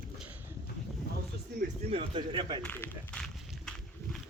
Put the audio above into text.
А ось сніми, сніми, ото рябеньке йде.